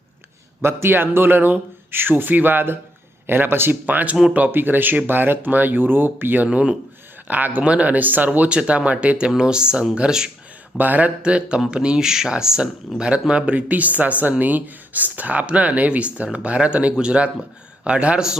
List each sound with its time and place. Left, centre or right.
0.6 s speech: right
6.5 s speech: right
7.3 s speech: right
7.6 s speech: right
10.8 s speech: right
11.2 s speech: right